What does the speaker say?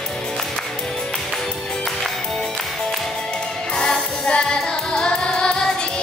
白馬の王子。